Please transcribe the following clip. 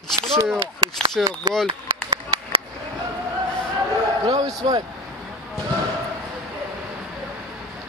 Hiçbir şey yok. Hiçbir şey yok. Gol. Bravo İsmail.